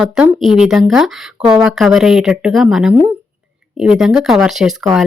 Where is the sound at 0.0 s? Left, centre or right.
Centre.